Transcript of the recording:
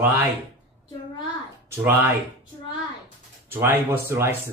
Dry, Dry. Dry, Dry. Driver's license.